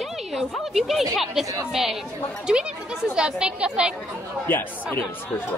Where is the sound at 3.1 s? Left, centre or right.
Centre.